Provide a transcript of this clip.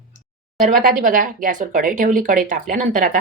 सर्वात आधी बघा, गॅसवर कढई ठेवली. कढई तापल्यानंतर आता.